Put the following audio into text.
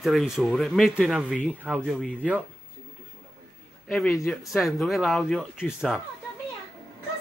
Televisore, metto in AV, audio video, e video, sento che l'audio ci sta.